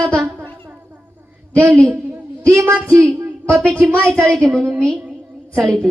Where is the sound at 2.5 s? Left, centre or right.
Right.